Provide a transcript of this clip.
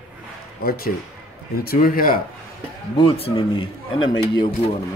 Okay, nti wohwɛ a, bolt no ni ɛna mayi agu hɔ no.